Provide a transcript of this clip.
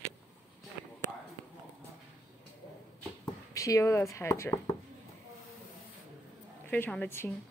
PU 的材质，非常的轻。